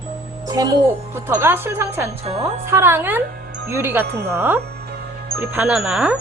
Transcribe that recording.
제목부터가 심상치 않죠. 사랑은 유리 같은 것. 우리 바나나.